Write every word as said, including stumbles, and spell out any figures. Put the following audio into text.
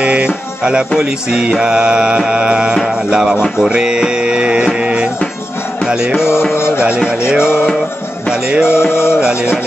A la policía la vamos a correr. Dale, oh, dale, dale, oh, dale, oh, dale, dale.